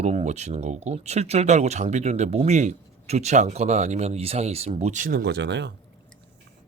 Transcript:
모르면 못 치는 거고, 7줄 달고 장비 두는데 몸이 좋지 않거나 아니면 이상이 있으면 못 치는 거잖아요.